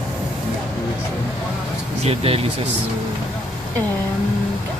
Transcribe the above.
Gear dialysis.